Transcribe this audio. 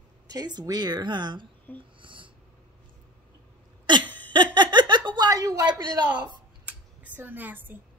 Tastes weird, huh? Why are you wiping it off? So nasty.